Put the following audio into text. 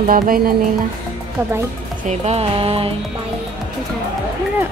Bye-bye na nila. Bye-bye. Say bye. Bye.